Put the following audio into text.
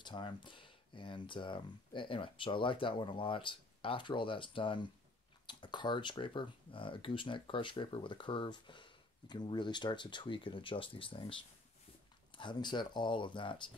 Time. And anyway, so I like that one a lot. After all that's done, a card scraper, a gooseneck card scraper with a curve, you can really start to tweak and adjust these things. Having said all of that,